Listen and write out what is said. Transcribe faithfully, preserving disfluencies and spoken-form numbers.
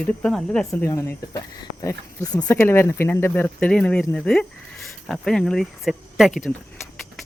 ഇതിപ്പോൾ നല്ല രസമുണ്ട് കാണാനായിട്ട്. ഇപ്പം ക്രിസ്മസൊക്കെ അല്ലേ വരുന്നത്, പിന്നെ എന്റെ ബർത്ത്ഡേ ആണ് വരുന്നത്. അപ്പോൾ ഞങ്ങൾ സെറ്റാക്കിയിട്ടുണ്ട്.